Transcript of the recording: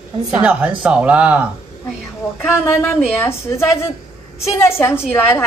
现在很少了。哎呀，我看到那年实在是，现在想起来。